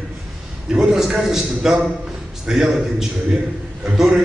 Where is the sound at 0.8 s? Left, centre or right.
Centre.